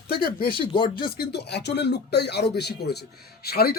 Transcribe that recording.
থেকে বেশি গর্জিয়াস কিন্তু আঁচলের লুকটাই আরো বেশি করেছে শাড়িটা।